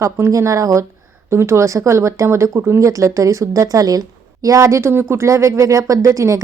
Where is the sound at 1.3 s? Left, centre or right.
Right.